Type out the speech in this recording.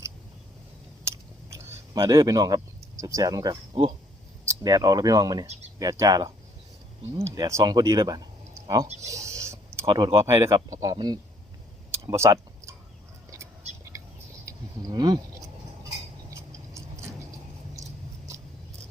มาเด้อพี่น้องครับแซ่บๆนำกันอู้ แดดออกแล้วพี่น้องมื้อนี้แดดจ้าแล้ว แดดส่องพอดีเลยบัดนี้ เอา ขอโทษขออภัยด้วยครับถ้าภาพมัน บ่ชัด อื้อหือ